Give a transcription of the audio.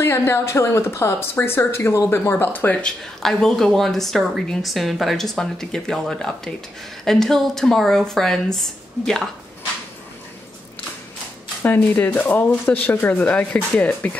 I'm now chilling with the pups, researching a little bit more about Twitch. I will go on to start reading soon, but I just wanted to give y'all an update. Until tomorrow, friends. Yeah. I needed all of the sugar that I could get because